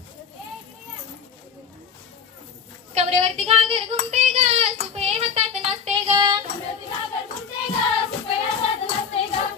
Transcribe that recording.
कमरेवरती घागर घुमते ग, सुपे हातात नाचते ग. कमरेवरती घागर घुमते ग, सुपे हातात नाचते ग.